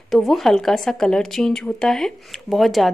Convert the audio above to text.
तो वो हल्का सा कलर चेंज होता है, बहुत ज़्यादा।